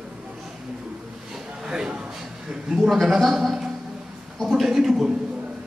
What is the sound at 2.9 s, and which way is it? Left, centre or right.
A man's voice, centre.